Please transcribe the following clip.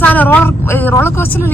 സാധനം റോളർ കോസ്റ്ററിൽ.